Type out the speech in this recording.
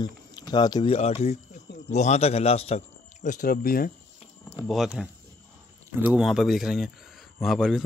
सातवीं, आठवीं, वहाँ तक है, लास्ट तक। इस तरफ भी हैं, बहुत हैं। देखो वहाँ पर भी दिख रही हैं, वहाँ पर भी।